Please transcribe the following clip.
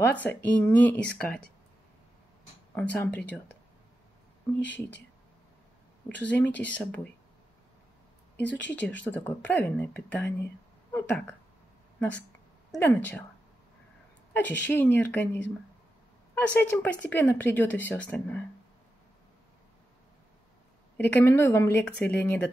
И не искать. Он сам придет. Не ищите. Лучше займитесь собой. Изучите, что такое правильное питание. Ну так, для начала. Очищение организма. А с этим постепенно придет и все остальное. Рекомендую вам лекции Леонида.